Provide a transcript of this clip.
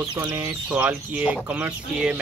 दोस्तों ने सवाल किए, कमेंट्स किए।